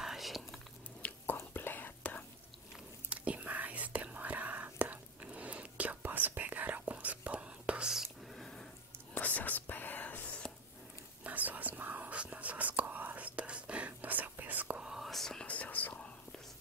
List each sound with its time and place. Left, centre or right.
0.0 s whispering: centre
1.0 s whispering: left
3.1 s whispering: centre
9.1 s whispering: left
11.2 s whispering: right
14.8 s whispering: centre
15.0 s whispering: centre
15.4 s whispering: centre